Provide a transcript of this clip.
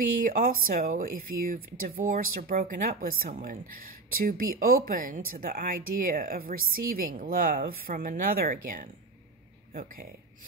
Be also, if you've divorced or broken up with someone, to be open to the idea of receiving love from another again. Okay.